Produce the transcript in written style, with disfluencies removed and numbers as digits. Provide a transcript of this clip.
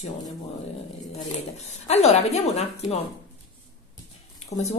Ariete. Allora, vediamo un attimo come si